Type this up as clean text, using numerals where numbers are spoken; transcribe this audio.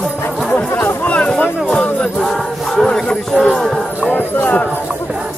Сегодня крещение.